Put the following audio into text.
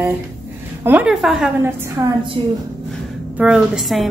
I wonder if I'll have enough time to throw the same.